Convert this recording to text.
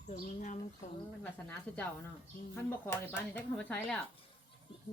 เดี๋ยวมันยามมันของ เออมันวาสนาสุเจ้าเนาะคันบ่ของในบ้านนี่จักเขามาใช้แล้ว